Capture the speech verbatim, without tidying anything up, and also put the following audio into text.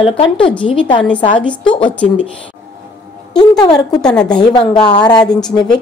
కంటూ జీవితాన్ని సాగిస్తూ వచ్చింది. ఇంతవరకు తన దైవంగా ఆరాధించిన వ్యక్తి.